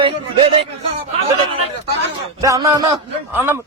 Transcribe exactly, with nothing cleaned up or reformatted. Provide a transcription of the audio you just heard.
Day, day, day, day, Anna Anna Anna.